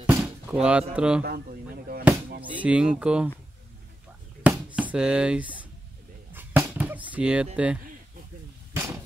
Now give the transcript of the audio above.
4, 5, 6, 7.